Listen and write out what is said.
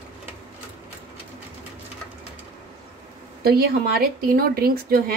तो ये हमारे तीनों ड्रिंक्स जो हैं।